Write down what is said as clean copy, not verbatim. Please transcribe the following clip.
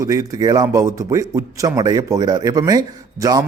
உதயத்துக்கு 7ஆம் பாவத்து போய் உச்சம் அடைய போகிறார். எப்பவுமே ஜாம.